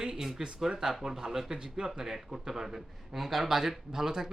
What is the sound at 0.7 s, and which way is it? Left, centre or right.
A man's voice, centre.